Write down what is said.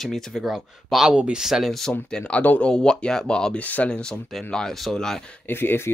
Me to figure out, but I will be selling something. I don't know what yet, but I'll be selling something. Like, so, like, if you